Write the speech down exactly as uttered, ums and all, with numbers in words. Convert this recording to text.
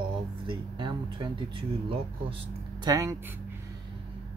Of the M twenty-two Locust tank.